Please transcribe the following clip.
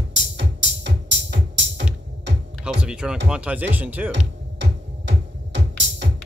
Helps if you turn on quantization too.